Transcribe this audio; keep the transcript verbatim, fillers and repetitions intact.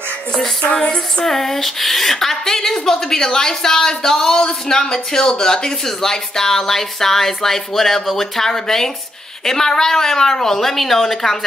Just wanted to smash. I think this is supposed to be the life size doll. This is not Matilda. I think this is lifestyle, life size, life whatever with Tyra Banks. Am I right or am I wrong? Let me know in the comments.